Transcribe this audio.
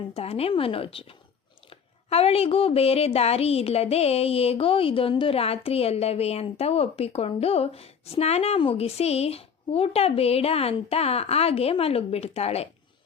ಅಂತಾನೆ ಮನೋಜ್. ಅವಳಿಗೂ ಬೇರೆ ದಾರಿ ಇಲ್ಲದೆ ಹೇಗೋ ಇದೊಂದು ರಾತ್ರಿಯಲ್ಲವೇ ಅಂತ ಒಪ್ಪಿಕೊಂಡು ಸ್ನಾನ ಮುಗಿಸಿ ಊಟ ಬೇಡ ಅಂತ ಹಾಗೆ ಮಲಗಿಬಿಡ್ತಾಳೆ.